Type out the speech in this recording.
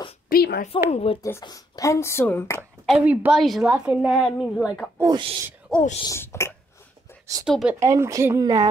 Beat my phone with this pencil. Everybody's laughing at me like, oosh, oosh. Stupid and kidnap.